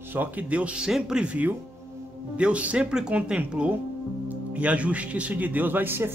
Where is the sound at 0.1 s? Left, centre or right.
Right.